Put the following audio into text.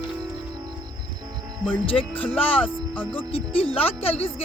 म्हणजे खलास. अगं, किती लाख कॅलरीज.